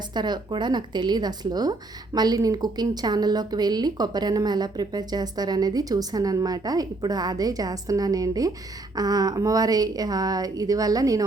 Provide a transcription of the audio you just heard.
చేస్తారో కూడా నాకు తెలియదు అసలు. మళ్ళీ నేను కుకింగ్ ఛానల్లోకి వెళ్ళి కొబ్బరన్నం ఎలా ప్రిపేర్ చేస్తారనేది చూసాను అనమాట. ఇప్పుడు అదే చేస్తున్నానండి. అమ్మవారి ఇది వల్ల నేను.